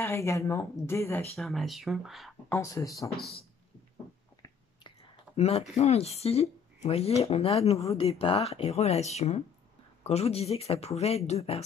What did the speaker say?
Également des affirmations en ce sens. Maintenant ici, vous voyez, on a nouveau départ et relation. Quand je vous disais que ça pouvait être deux personnes,